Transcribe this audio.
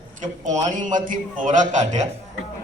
કે પાણીમાંથી ફોરા કાઢ્યા.